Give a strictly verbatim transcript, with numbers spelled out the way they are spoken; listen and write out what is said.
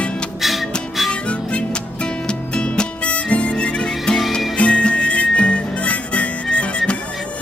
(no speech)